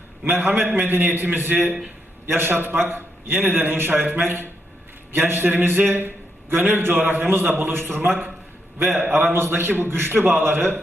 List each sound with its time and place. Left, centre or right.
0.3 s a man's voice: right